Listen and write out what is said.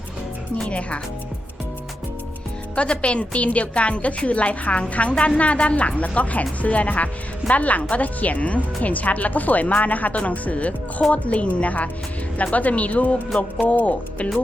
นี่เลยค่ะ ก็จะเป็นธีมเดียวกันก็คือลายพรางทั้งด้านหน้าด้านหลังแล้วก็แขนเสื้อนะคะ ด้านหลังก็จะเขียนเห็นชัดแล้วก็สวยมากนะคะ ตัวหนังสือโคตรลิงนะคะ แล้วก็จะมีรูปโลโก้เป็นรูป